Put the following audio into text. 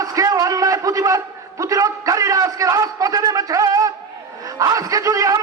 আজকে অন্যায় প্রতিরোধকারীরা আজকে রাজপথে নেমেছে। আজকে যদি